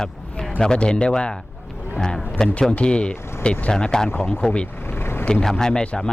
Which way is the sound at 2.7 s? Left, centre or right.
Left.